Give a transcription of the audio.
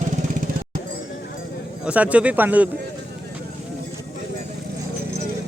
ఒకసారి చూపి, పండ్లు చూపి.